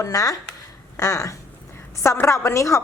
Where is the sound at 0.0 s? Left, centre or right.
Left.